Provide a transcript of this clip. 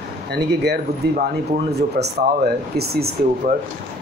यानी कि गैर बुद्धिमानीपूर्ण जो प्रस्ताव है किस चीज़ के ऊपर?